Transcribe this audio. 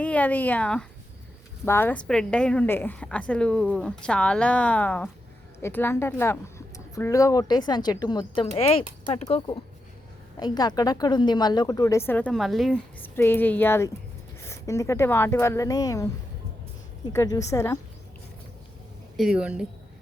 అది బాగా స్ప్రెడ్ అయి ఉండే. అసలు చాలా ఎట్లా అంటే అట్లా ఫుల్గా కొట్టేసాను చెట్టు మొత్తం. ఏయ్ పట్టుకోకు, ఇంకా అక్కడక్కడ ఉంది. మళ్ళీ ఒక 2 డేస్ తర్వాత మళ్ళీ స్ప్రే చెయ్యాలి, ఎందుకంటే వాటి వల్లనే. ఇక్కడ చూసారా, ఇదిగోండి.